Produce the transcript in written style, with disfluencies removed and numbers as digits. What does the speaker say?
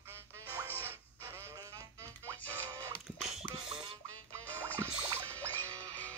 Jeez.